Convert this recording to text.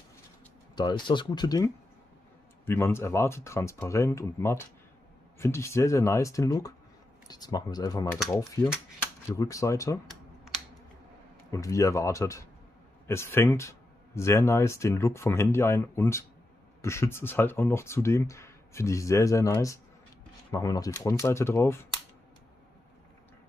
Da ist das gute Ding. Wie man es erwartet, transparent und matt. Finde ich sehr, sehr nice, den Look. Jetzt machen wir es einfach mal drauf hier, die Rückseite. Und wie erwartet, es fängt sehr nice den Look vom Handy ein und beschützt es halt auch noch zudem. Finde ich sehr, sehr nice. Machen wir noch die Frontseite drauf.